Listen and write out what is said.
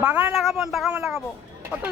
বাগানে লাগাবো, আমি বাগানে লাগাবো। কত?